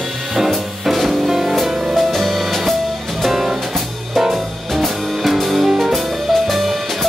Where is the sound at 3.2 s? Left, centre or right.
Centre.